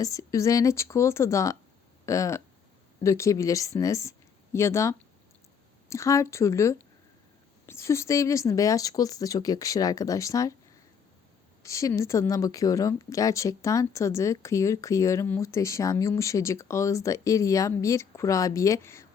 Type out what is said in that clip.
Üzerine çikolata da dökebilirsiniz ya da her türlü süsleyebilirsiniz. Beyaz çikolata da çok yakışır arkadaşlar. Şimdi tadına bakıyorum. Gerçekten tadı kıyır kıyır, muhteşem, yumuşacık, ağızda eriyen bir kurabiye.